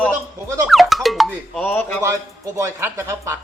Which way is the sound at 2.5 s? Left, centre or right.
Centre.